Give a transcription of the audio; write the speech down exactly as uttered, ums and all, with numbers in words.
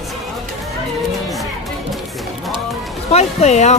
스파이크예요.